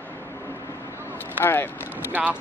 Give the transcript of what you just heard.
All right, nah.